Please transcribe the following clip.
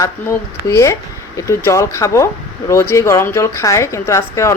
হাত মুখ ধুয়ে একটু জল খাবো। রোজই গরম জল খাই, কিন্তু আজকে।